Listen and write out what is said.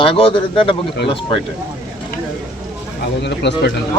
ಆಗೋದ್ರಿಂದ ನಮಗೆ plus point. ಆಗೋದ್ರಿಂದ ಪ್ಲಸ್ ಪಾಯಿಂಟ್ ಅಂತ.